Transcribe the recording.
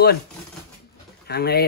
Luôn. Hàng này.